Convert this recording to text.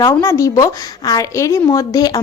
রওনা দিব। আর এরই মধ্যে।